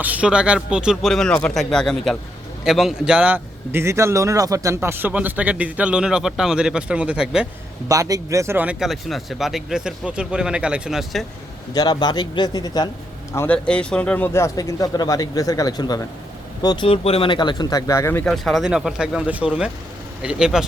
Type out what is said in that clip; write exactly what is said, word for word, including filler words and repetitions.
পাঁচশো টাকার প্রচুর পরিমাণের অফার থাকবে আগামীকাল। এবং যারা ডিজিটাল লোনের অফার চান, পাঁচশো পঞ্চাশ টাকার ডিজিটাল লোনের অফারটা আমাদের এই পাঁচটার মধ্যে থাকবে। বাটিক ড্রেসের অনেক কালেকশন আসছে, বাটিক ড্রেসের প্রচুর পরিমাণে কালেকশন আসছে। যারা বাটিক ড্রেস নিতে চান, আমাদের এই শোরুমটার মধ্যে আসলে কিন্তু আপনারা বাটিক ড্রেসের কালেকশন পাবেন। প্রচুর পরিমাণে কালেকশন থাকবে। আগামীকাল সারাদিন অফার থাকবে আমাদের শোরুমে। এই যে এই পাশ।